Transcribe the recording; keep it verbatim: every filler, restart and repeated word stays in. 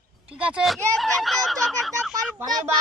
ঠিক আছে। পানি।